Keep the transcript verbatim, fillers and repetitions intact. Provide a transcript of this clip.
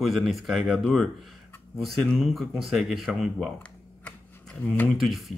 Coisa nesse carregador, você nunca consegue achar um igual. É muito difícil.